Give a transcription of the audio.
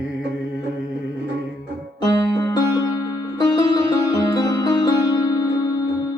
(no speech)